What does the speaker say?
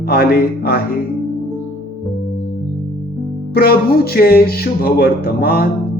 आले आहे. प्रभूचे शुभवर्तमान.